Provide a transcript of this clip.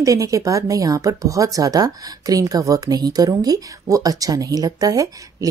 देने के बाद मैं यहाँ पर बहुत ज़्यादा क्रीम का वर्क नहीं करूँगी, वो अच्छा नहीं लगता है।